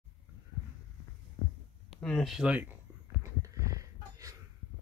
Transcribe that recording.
Yeah, she's like.